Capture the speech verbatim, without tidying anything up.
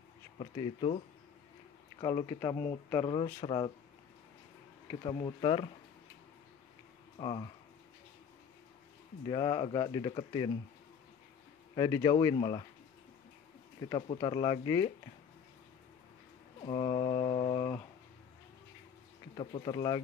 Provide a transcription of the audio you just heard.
Seperti itu. Kalau kita muter serat, kita muter, ah, dia agak dideketin, eh dijauhin malah. Kita putar lagi, eh, kita putar lagi.